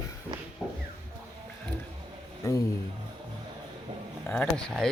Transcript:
এই একটা সাইজ।